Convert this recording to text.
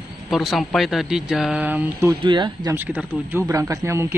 Baru sampai tadi jam 7 ya, jam sekitar 7 berangkatnya mungkin.